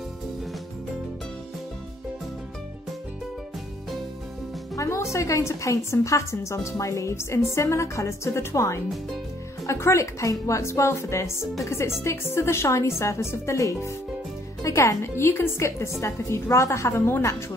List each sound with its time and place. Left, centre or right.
4.7 s a woman's voice: left